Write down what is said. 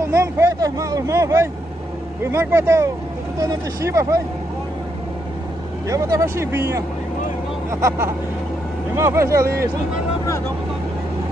O nome foi, teu irmão, o irmão foi? O irmão que botou o nome de Chiba, foi? E eu botei foi Chimbinha. Irmão evangelista.